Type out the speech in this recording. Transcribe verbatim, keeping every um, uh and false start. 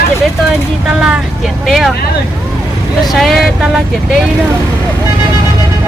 Chị bé tôi đi ta la chị tê tôi sẽ ta la chị tê rồi.